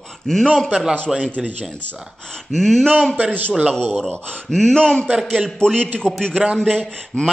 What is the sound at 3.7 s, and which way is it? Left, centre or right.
A man's voice, centre.